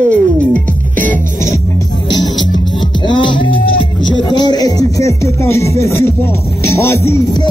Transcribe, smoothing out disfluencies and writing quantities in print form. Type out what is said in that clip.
Là, je dors et tu fais ce que tu as envie de faire sur moi. Vas-y, fais.